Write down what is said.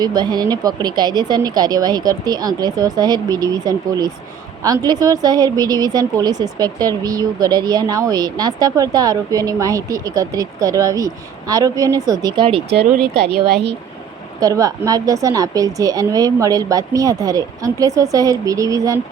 બહેનને પકડી કાયદેસરની કાર્યવાહી કરતી અંકલેશ્વર શહેર B division police. Ankleshwar શહેર B division police inspector VU Gadariya નાઓએ નાસતા ફરતા આરોપીઓની માહિતી એકત્રિત કરાવી આરોપીઓને શોધી કાઢી જરૂરી કાર્યવાહી કરવા માર્ગદર્શન આપેલ, જે અન્વયે મળેલ બાતમી આધારે અંકલેશ્વર શહેર બી ડિવિઝન.